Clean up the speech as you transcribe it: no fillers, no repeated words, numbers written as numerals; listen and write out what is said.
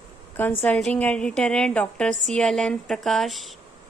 Consulting editor है doctor CLN Prakash.